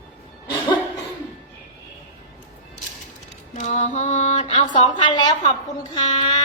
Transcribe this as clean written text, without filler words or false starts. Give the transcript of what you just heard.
นอนเอา2,000แล้วขอบคุณค่ะ